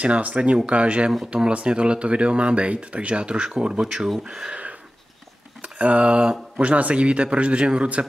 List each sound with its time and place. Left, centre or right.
0.0 s a man's voice: right; by 4.1 s centre
4.5 s a sound: right
5.6 s a man's voice: right